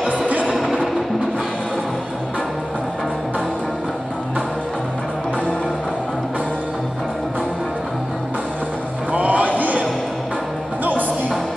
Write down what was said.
Let's get it. Oh yeah. No ski.